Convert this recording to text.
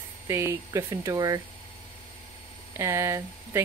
the Gryffindor thing.